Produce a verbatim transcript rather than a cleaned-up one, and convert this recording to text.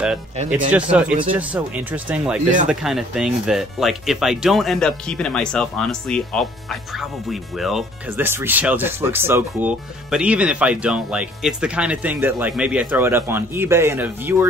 That it's just so it's just so interesting. Like, this Yeah. is the kind of thing that, like, if I don't end up keeping it myself, honestly, I'll I probably will, because this reshell just looks so cool. But even if I don't, like, it's the kind of thing that, like, maybe I throw it up on eBay and a viewer